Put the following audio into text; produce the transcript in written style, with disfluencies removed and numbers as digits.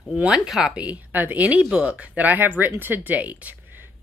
One copy of any book that I have written to date.